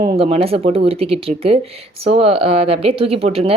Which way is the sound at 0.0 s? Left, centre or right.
Right.